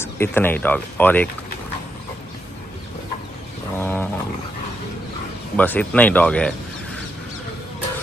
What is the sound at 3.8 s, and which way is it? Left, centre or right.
Roaring cats, centre.